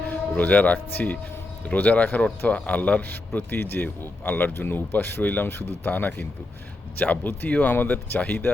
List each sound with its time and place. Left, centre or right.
0.1 s speech: left